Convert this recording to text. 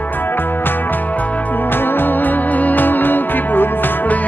Keeper of the flame.